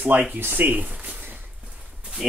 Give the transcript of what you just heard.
Like you see.